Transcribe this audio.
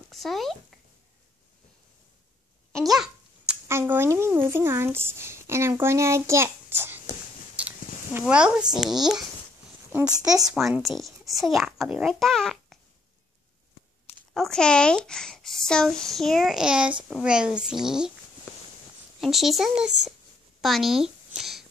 Looks like. And yeah, I'm going to be moving on, and I'm going to get Rosie into this onesie. So yeah, I'll be right back. Okay, so here is Rosie, and she's in this bunny.